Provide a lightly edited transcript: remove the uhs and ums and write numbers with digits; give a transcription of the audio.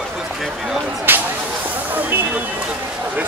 ეს გემი რაღაც. კრუიზი რო.